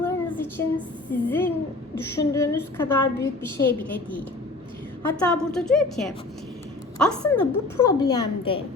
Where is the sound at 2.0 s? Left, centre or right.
Centre.